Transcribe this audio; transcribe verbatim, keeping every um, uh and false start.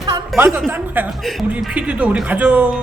맞아, 짠 거야. 우리 피디도 우리 가족.